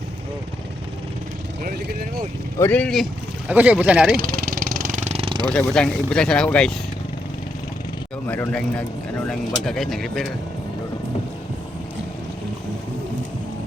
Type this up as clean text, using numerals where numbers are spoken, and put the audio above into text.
Oh, dili. Ako sa ibutan ari. Ako sa ibutan sa ako, guys. So, mayroon lang nag ano ng bangka, guys, nag-repair. Doon.